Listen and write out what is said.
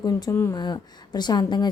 కొంచెం ప్రశాంతంగా.